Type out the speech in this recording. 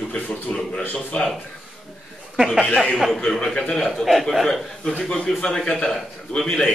Io per fortuna me la sono fatta, 2000 euro per una cataratta, non ti puoi più fare la cataratta, 2000